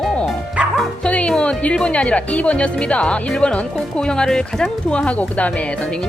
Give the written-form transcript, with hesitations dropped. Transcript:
선생님은 1번이 아니라 2번이었습니다. 1번은 코코 형아를 가장 좋아하고 그 다음에 선생님.